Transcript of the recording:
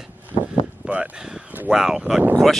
But wow, a question.